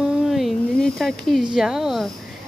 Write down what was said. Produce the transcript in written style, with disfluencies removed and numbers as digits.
Mãe, neném tá aqui já, ó.